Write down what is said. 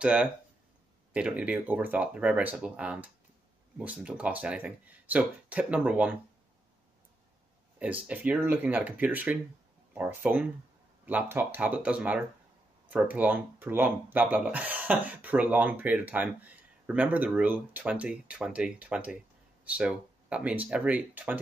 they don't need to be overthought. They're very, very simple, and most of them don't cost anything. So tip number one is, if you're looking at a computer screen or a phone, laptop, tablet, doesn't matter, for a prolonged period of time, remember the rule 20-20-20. So that means every 20